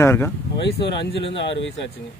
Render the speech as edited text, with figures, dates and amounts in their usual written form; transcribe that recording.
இருக்கா? வயசு ஒரு 5லேருந்து 6 வயசு ஆச்சுங்க.